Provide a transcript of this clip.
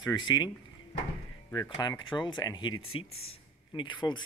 Through seating, rear climate controls and heated seats. And you can fold the